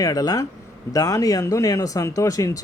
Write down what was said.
ఎడల దాని యందు నేను సంతోషించి.